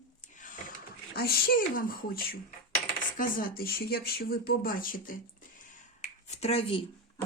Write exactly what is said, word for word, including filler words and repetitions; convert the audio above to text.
А ще я вам хочу сказати, що якщо ви побачите в траві.